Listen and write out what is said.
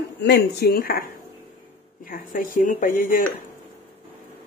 เน้นขิงค่ะ นี่ค่ะ ใส่ขิงลงไปเยอะๆ